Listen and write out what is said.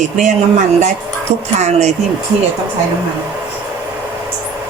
กเลี่ยงน้ำมันได้ทุกทางเลยที่จะต้องใช้น้ำมัน